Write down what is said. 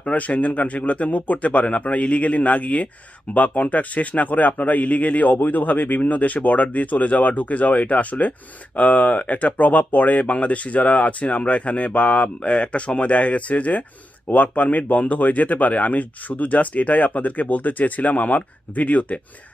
আপনারা Shenzhen কান্ট্রিগুলোতে move করতে পারেন। আপনারা ইলিগেলি না গিয়ে বা কন্ট্রাক্ট শেষ না করে আপনারা ইলিগেলি অবৈধভাবে বিভিন্ন দেশে বর্ডার দিয়ে চলে যাওয়া, ঢুকে যাওয়া, এটা আসলে একটা প্রভাব পড়ে বাংলাদেশি যারা আছেন আমরা এখানে, বা একটা সময় দেখা গেছে যে ওয়ার্ক পারমিট বন্ধ হয়ে যেতে পারে। আমি শুধু জাস্ট এটাই আপনাদেরকে বলতে চেয়েছিলাম আমার ভিডিওতে।